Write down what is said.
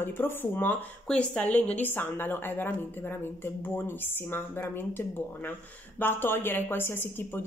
Di profumo, questa al legno di sandalo è veramente veramente buonissima, veramente buona. Va a togliere qualsiasi tipo di